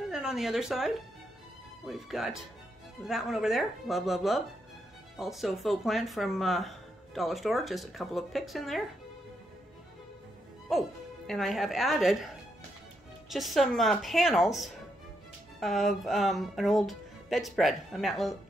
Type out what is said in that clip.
And then on the other side, we've got that one over there. Love, love, love. Also faux plant from Dollar Store, just a couple of picks in there. Oh, and I have added just some panels of an old bedspread, a